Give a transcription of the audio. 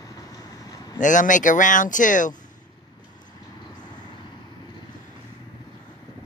They're going to make a round two.